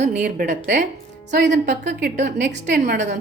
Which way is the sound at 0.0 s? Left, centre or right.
Right.